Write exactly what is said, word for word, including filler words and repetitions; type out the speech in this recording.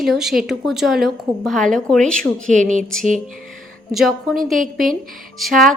সেটুকু জলও খুব ভালো করে শুকিয়ে নিচ্ছি। যখনই দেখবেন শাক।